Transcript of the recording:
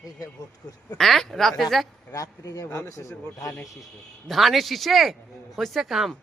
হ্যাঁ, রাতে যায়। রাত্রে যায় ভোট করবো, ধানের শীষে। ধানের শীষে হয়েছে কাম।